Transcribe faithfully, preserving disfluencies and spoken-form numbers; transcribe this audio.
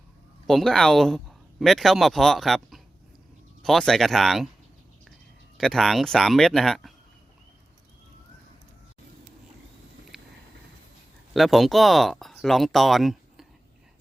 ผมก็เอาเม็ดเข้ามาเพาะครับ เพาะใส่กระถาง กระถางสามเม็ดนะฮะ แล้วผมก็ลองตอน